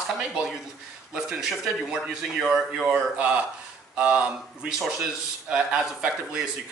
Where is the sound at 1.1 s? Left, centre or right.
Centre.